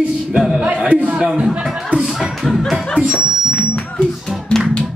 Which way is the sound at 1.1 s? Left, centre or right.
Centre.